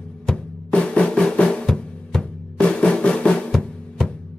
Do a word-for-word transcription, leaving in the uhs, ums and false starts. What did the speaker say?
(no speech)